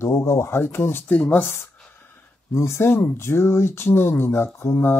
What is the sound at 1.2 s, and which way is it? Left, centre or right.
Speech, centre.